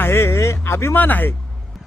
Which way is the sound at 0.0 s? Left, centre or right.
Left.